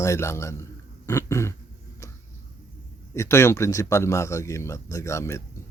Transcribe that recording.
Pangangailangan. Ito yung principal, mga kagimat, na gamit.